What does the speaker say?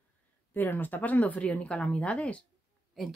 Pero no está pasando frío ni calamidades.